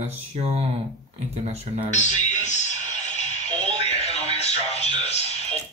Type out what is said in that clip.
Internationales. Means all the economic structures.